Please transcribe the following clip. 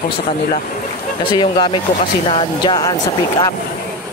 Sa kanila. Kasi yung gamit ko kasi nandiyan sa pick up.